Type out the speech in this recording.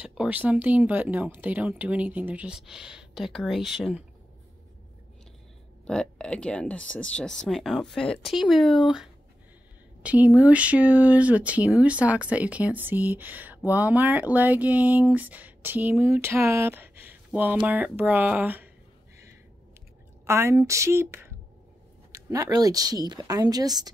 Or something, but no, they don't do anything. They're just decoration. But again, this is just my outfit. Temu. Temu shoes with Temu socks that you can't see. Walmart leggings, Temu top, Walmart bra. I'm cheap. Not really cheap. I'm just